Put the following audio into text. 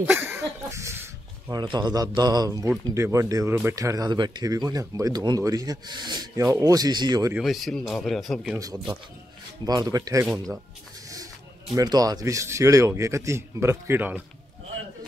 और तो दादा बूढ़े बड़े और बैठे दादा बैठे भी कौन भाई, धुंध हो रही है या ओ शीशी हो रही है भाई, सिल लाग रहा सब क्यों सौदा बाहर तो बैठे है कौन सा। मेरे तो हाथ भी सीढ़े हो गए कति बर्फ की डाल।